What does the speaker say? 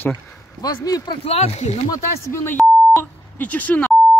Возьми прокладки, намотай себе на и тишина.